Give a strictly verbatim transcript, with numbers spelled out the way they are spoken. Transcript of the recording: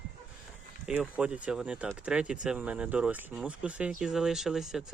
І обходяться вони так. Третій — це в мене дорослі мускуси, які залишилися. Це